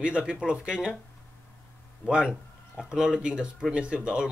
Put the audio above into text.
We the people of Kenya, one, acknowledging the supremacy of the